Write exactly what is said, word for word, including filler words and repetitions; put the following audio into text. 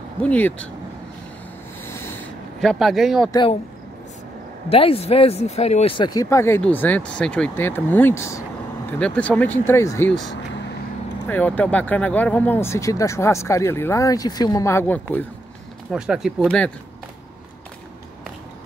Bonito. Já paguei em hotel dez vezes inferior a isso aqui, paguei duzentos, cento e oitenta, muitos, entendeu? Principalmente em Três Rios. Aí, hotel bacana agora, vamos no sentido da churrascaria ali. Lá a gente filma mais alguma coisa. Vou mostrar aqui por dentro.